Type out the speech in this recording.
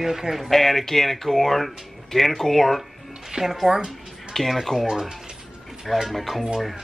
Okay with that. Add a can of corn. Can of corn. Can of corn? Can of corn. I like my corn.